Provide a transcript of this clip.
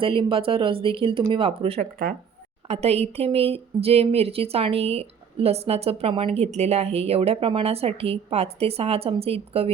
लिंबाचा रस देखील तुम्ही वापरू शकता. आता इथे मी जे मिरचीचं आणि लसणाचं प्रमाण घेतलेलं आहे, एवढ्या प्रमाणासाठी 5 ते 6 चमचे इतकं.